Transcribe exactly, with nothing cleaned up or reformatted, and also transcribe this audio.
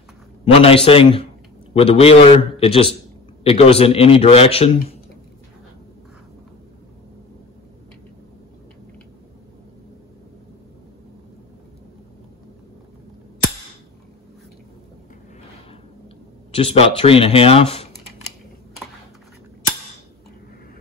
One nice thing with the Wheeler, it just, it goes in any direction. Just about three and a half.